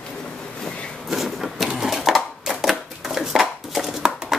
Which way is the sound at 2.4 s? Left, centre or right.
Centre.